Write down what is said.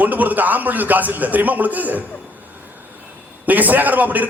கொண்டு போறதுக்கு ஆம்புலன்ஸ் காசு இல்லை தெரியுமா உங்களுக்கு? நீங்க சேகர் பாபு.